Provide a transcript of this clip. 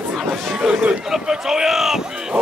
Laphetha uyaphi?